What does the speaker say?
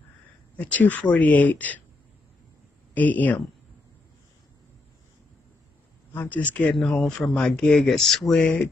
at 2:48 a.m. I'm just getting home from my gig at Swig.